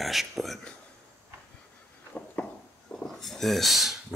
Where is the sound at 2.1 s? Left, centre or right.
Centre.